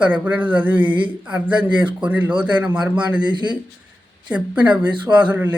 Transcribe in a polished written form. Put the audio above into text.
Reference చదివి అర్థం చేసుకొని లోతైన మర్మాన్ని తీసి చెప్పిన విశ్వాసులు.